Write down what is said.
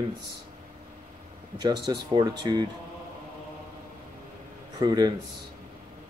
Justice, fortitude, prudence.